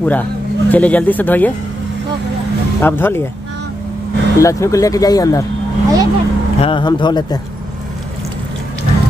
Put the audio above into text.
पूरा। चलिए जल्दी से धोइए। आप धो लिए? लक्ष्मी को लेके जाइए अंदर। हाँ हम धो लेते हैं।